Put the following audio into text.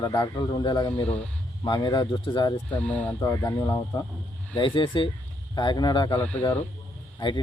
డాక్టర్లు ఉండేలాగా మీరు మా మీద దృష్టి సారిస్తే మేము ఎంతో ధన్యులు అవుతాం. దయచేసి కాకినాడ కలెక్టర్ గారు, IT.